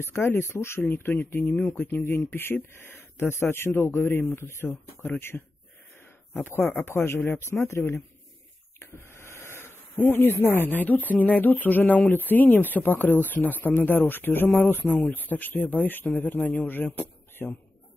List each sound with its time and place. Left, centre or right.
0.0 s speech: left
5.3 s speech: centre
6.4 s speech: left
9.1 s speech: left